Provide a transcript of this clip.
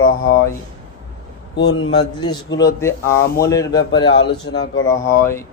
হয়, কোন মাজলিসগুলোতে আমলের ব্যাপারে আলোচনা করা হয়।